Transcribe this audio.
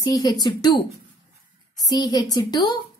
CH2 CH2.